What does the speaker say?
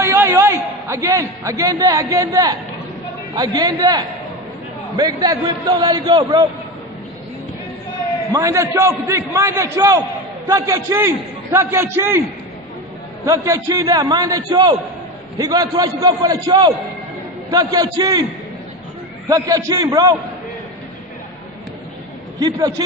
Oi, oi, oi. Again, again there, again there. Again there. Make that grip, don't let it go, bro. Mind the choke, Dick, mind the choke. Tuck your chin, tuck your chin. Tuck your chin there, mind the choke. He gonna try to go for the choke. Tuck your chin. Tuck your chin, bro. Keep your chin.